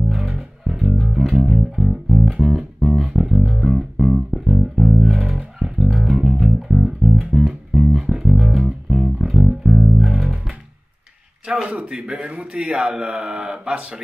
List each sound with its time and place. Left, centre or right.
0.1 s music: centre
4.3 s bass guitar: centre
6.2 s music: centre
11.4 s a man's voice: centre